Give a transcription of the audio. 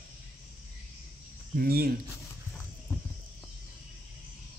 Nhiên.